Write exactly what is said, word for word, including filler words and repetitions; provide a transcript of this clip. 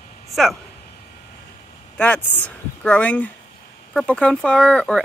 So that's growing purple coneflower or